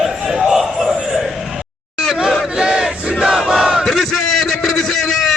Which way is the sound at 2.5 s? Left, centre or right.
Right.